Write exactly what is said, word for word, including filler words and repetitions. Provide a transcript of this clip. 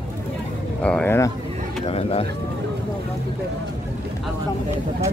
Oh, ayan na. Dami na.